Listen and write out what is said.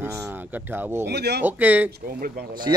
Nah, Kedawung. Komplit ya? Oke. Komplit, Bang Soleh.